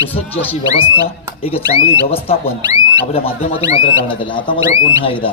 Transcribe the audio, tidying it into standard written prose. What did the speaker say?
सुसज्ज अशी व्यवस्था, एक चांगली व्यवस्थापन आपल्या माध्यमातून मात्र करण्यात आले. आता मात्र पुन्हा एकदा.